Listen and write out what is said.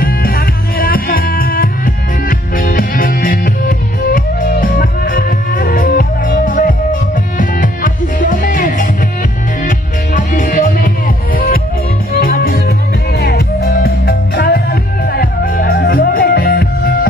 Kakang Raka. Mama Aan, Ajis Gomez. Ajis Gomez. Ajis Gomez. Saweran iki saya Ajis Gomez.